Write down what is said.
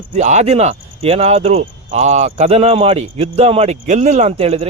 ಆ ದಿನ ಏನಾದರೂ ಆ ಕದನ ಮಾಡಿ ಯುದ್ಧ ಮಾಡಿ ಗೆಲ್ಲಿಲ್ಲ ಅಂತ ಹೇಳಿದರೆ.